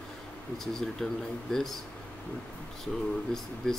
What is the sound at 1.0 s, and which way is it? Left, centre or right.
Speech, centre.